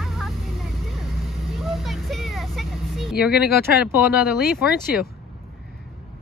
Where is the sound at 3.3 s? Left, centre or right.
Left.